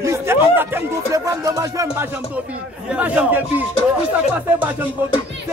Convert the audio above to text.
Mistè anba kè m gonfle vwa m domaj m pa janm tobi. M pa janm kepi. Pou sa k pase pa janm kopi.